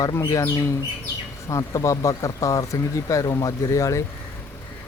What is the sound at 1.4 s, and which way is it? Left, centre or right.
Speech, left.